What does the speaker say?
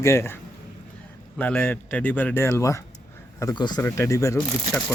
ನಾಳೆ ಟೆಡಿ ಬೇರ್ ಡೇ ಅಲ್ವಾ, ಅದಕ್ಕೋಸ್ಕರ ಟೆಡಿ ಬೇರು ಗಿಫ್ಟಾಗಿ.